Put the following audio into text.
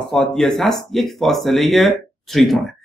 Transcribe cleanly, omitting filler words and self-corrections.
فا دیز هست، یک فاصله tritone ه.